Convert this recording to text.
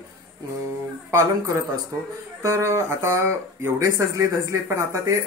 पालन करत असतो. तर आता एवढे सजले धजले, पण आता ते.